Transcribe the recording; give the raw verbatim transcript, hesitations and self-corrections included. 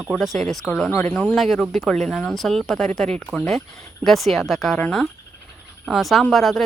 ಕೂಡ ಸೇರಿಸ್ಕೊಳ್ಳುವ. ನೋಡಿ, ನುಣ್ಣಗೆ ರುಬ್ಬಿಕೊಳ್ಳಿ. ನಾನು ಒಂದು ಸ್ವಲ್ಪ ತರಿ ತರಿ ಇಟ್ಕೊಂಡೆ, ಗಸಿಯಾದ ಕಾರಣ. ಸಾಂಬಾರಾದರೆ.